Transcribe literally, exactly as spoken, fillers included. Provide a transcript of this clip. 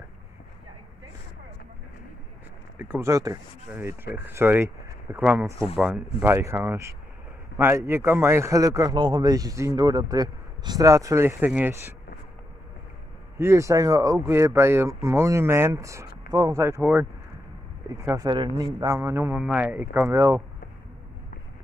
Ik kom zo terug. Ik ben weer terug. Sorry, er kwamen voorbijgangers. Maar je kan mij gelukkig nog een beetje zien doordat er straatverlichting is. Hier zijn we ook weer bij een monument van Zuidhorn. Ik ga verder niet namen noemen, maar ik kan wel.